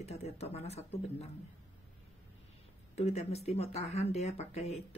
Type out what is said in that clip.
Kita tidak tahu mana satu benang. Itu kita mesti mau tahan dia pakai itu.